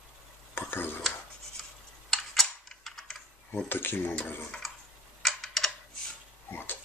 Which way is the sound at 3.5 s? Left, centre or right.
Left.